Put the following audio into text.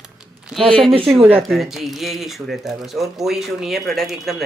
ये इशू ऐसे मिसिंग हो जाती है। रहता है जी, ये इशू रहता है बस, और कोई इशू नहीं है। प्रोडक्ट एकदम।